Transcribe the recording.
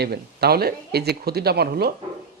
নেবেন। তাহলে এই যে ক্ষতিটা আমার হলো,